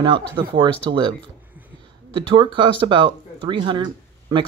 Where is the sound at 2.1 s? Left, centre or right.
Centre.